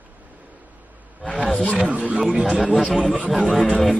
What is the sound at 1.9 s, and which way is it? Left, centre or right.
Speech, right.